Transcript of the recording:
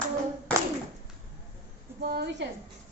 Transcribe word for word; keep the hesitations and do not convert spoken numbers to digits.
दोन, तीन. उपविशन.